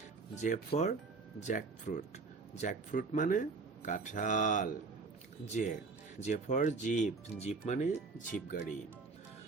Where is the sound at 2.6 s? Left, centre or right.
Left.